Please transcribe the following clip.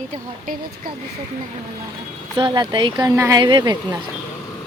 इथे हॉटेलच का दिसत नाही मला? चल, आता इकडनं हायवे भेटणार.